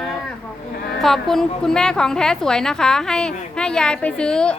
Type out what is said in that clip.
ขอบคุณคุณแม่ของแท้สวยนะคะ ให้ยายไปซื้อ